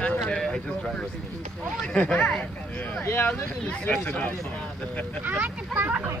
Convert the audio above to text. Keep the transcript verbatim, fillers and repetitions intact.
I just drive those things. Yeah, I lived in the city, so I didn't have those. I like the popcorn.